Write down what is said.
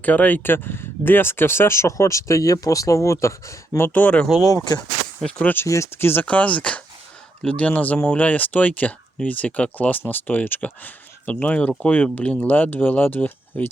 Рейки, диски, все, що хочете, є по Славутах. Мотори, головки. Ось, коротше, є такий заказик. Людина замовляє стойки. Дивіться, яка класна стоєчка. Одною рукою, блін, ледве-ледве.